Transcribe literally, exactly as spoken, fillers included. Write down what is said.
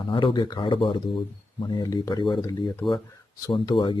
ಅನಾರೋಗ್ಯ ಕಾಡಬಾರ್ದು ಮನೆಯಲ್ಲಿ, ಪರಿವಾರದಲ್ಲಿ ಅಥವಾ ಸ್ವಂತವಾಗಿ.